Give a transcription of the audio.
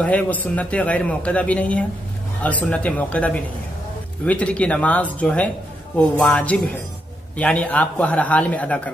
है वो सुन्नत गैर मौक़दा भी नहीं है और सुन्नत मौक़दा भी नहीं है। वित्र की नमाज जो है वो वाजिब है, यानी आपको हर हाल में अदा करना।